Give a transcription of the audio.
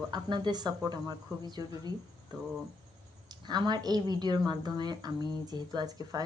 আপনাদের সাপোর্ট আমার খুবই জরুরি। তো আমার এই ভিডিওর মাধ্যমে আমি যেহেতু আজকে ফার্স্ট